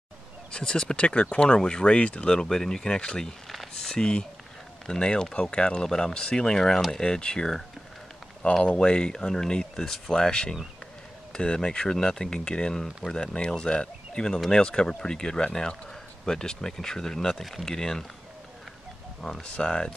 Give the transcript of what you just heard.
Since this particular corner was raised a little bit and you can actually see the nail poke out a little bit, I'm sealing around the edge here all the way underneath this flashing to make sure nothing can get in where that nail's at, even though the nail's covered pretty good right now, but just making sure that nothing can get in on the sides.